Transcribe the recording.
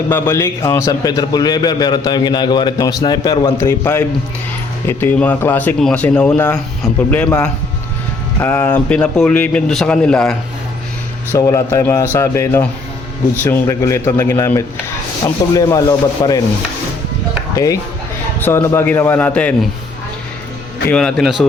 Nagbabalik ang San Pedro Full Weber. Meron tayong ginagawa rito ng Sniper 135. Ito yung mga classic, mga sinauna. Ang problema, pinapuloy doon sa kanila. So wala tayong masasabi, no? Goods yung regulator na ginamit. Ang problema, lobat pa rin. Okay? So ano ba ginawa natin? Iwan natin ang